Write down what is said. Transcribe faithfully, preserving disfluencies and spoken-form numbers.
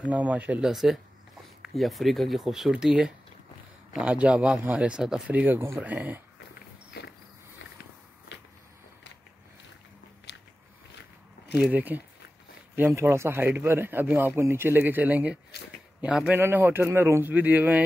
ना माशाल्लाह से ये अफ्रीका की खूबसूरती है। आज आप आप हमारे साथ अफ्रीका घूम रहे हैं। ये देखें, ये हम थोड़ा सा हाइट पर हैं, अभी हम आपको नीचे लेके चलेंगे। यहाँ पे इन्होंने होटल में रूम्स भी दिए हुए हैं।